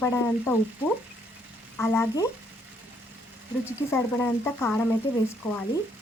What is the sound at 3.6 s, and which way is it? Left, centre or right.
Speech, centre.